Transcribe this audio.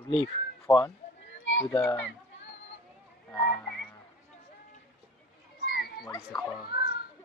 Leaf fern to the what is it called?